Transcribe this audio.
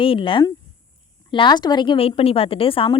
இல்லை. லாஸ்ட் வரைக்கும் வெயிட் பண்ணி பார்த்துட்டு சாமுண்டி.